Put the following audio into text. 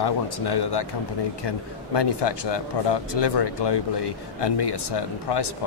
I want to know that that company can manufacture that product, deliver it globally, and meet a certain price point.